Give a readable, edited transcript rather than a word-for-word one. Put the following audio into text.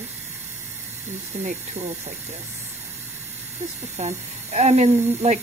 I used to make tools like this, just for fun. I mean, like